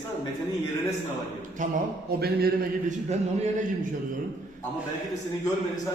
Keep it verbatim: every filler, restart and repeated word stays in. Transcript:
Mete'nin yerine sınava girdi. Tamam. O benim yerime girdiği için ben de onun yerine girmiş oluyorum. Ama belki de seni görmedi.